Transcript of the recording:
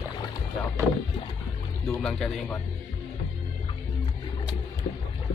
เดี๋ยว ดูกำลังใจตัวเองก่อน